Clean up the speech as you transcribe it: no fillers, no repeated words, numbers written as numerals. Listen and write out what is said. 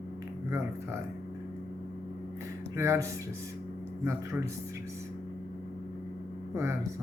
Uygarlık tarihinde. Realist resim, naturalist resim. Bu her zaman.